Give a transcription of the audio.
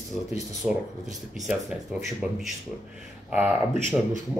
За 340, за 350 снять, это вообще бомбическую. А обычную однушку.